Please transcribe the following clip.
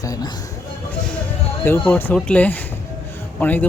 তাই না? এর উপর উঠলে অনেক।